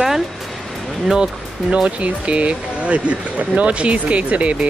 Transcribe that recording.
No, no cheesecake. No cheesecake today, babe.